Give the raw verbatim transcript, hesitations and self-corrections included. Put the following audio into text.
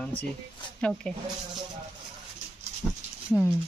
Fancy. Okay. ಹ್ಞೂ.